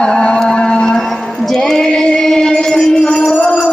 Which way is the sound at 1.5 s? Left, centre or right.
Centre.